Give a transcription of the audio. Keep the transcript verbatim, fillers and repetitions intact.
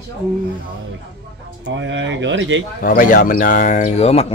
Ừ. Thôi rửa đi chị. Rồi bây giờ mình uh, rửa mặt.